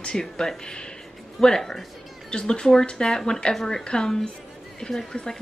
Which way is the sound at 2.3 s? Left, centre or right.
Left.